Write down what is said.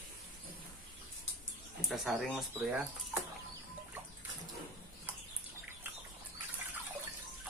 Kita saring Mas Bro ya.